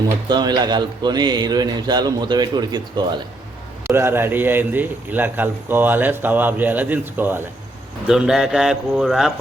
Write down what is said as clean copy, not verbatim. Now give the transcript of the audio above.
మొత్తం ఇలా కలుపుకొని 20 నిమిషాలు మూత పెట్టి ఉడికించుకోవాలి. కూర రెడీ అయింది. ఇలా కలుపుకోవాలి, స్టవ్ ఆఫ్ చేయాలి, దించుకోవాలి. దొండకాయ కూర.